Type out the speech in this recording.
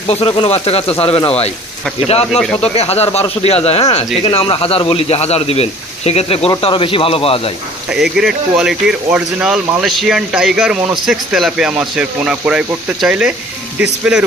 বছরে কোনো বাচ্চা কাচ্চা ছাড়বে না ভাই। এটা আপনার শতকে 1000-1200 দেওয়া যায়, হ্যাঁ, সেখানে আমরা 1000 বলি যে 1000 দিবেন, সেক্ষেত্রে গ্রোথটা আরো বেশি ভালো পাওয়া যায়। এ গ্রেড কোয়ালিটির original Malaysian tiger monosex tilapia মাছের পোনা ক্রয় করতে চাইলে ডিসপ্লের।